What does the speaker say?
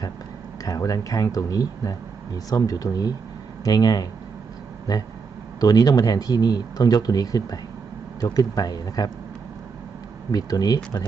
ครับขาวด้านข้างตรงนี้นะมีส้มอยู่ตรงนี้ ง่ายๆนะ ตัวนี้ต้องมาแทนที่นี่ต้องยกตัวนี้ขึ้นไป ยกขึ้นไปนะครับ บิดตัวนี้มาแท